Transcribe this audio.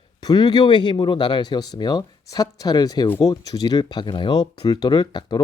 불교의 힘으로 나라를 세웠으며 사찰을 세우고 주지를 파견하여 불도를 닦도록.